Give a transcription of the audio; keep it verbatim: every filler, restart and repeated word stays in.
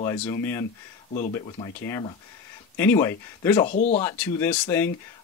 I zoom in a little bit with my camera. Anyway, there's a whole lot to this thing.